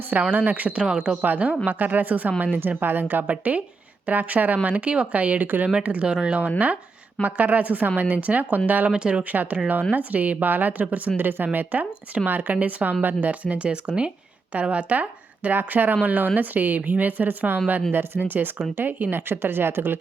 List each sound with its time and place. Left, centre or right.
0.2 s speech: right
0.9 s speech: centre
1.2 s speech: right
7.2 s speech: right
8.9 s speech: centre
9.3 s speech: right